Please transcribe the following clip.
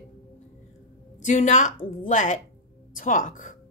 Do not let talk.